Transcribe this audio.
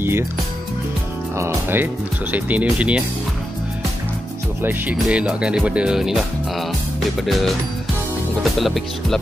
Ya. So setting dia macam ni eh. So flysheet boleh elakkan daripada ni lah, daripada orang kata.